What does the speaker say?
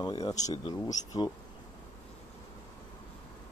Jače društvo.